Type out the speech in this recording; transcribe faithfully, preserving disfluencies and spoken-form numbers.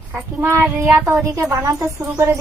কাকিমা আর রিয়া তো ওদিকে বানাতে শুরু করে।